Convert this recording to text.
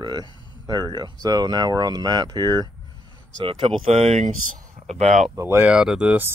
There we go. So now we're on the map here. So a couple things about the layout of this.